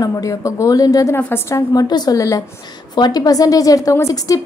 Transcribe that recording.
முடியும். இப்போ கோலுன்றது நான் ஃபஸ்ட் ரேங்க் மட்டும் சொல்லலை, 40% எடுத்தவங்க 60.